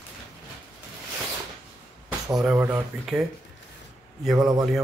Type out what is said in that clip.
Forever.pk। ये वाला वॉल्यूम।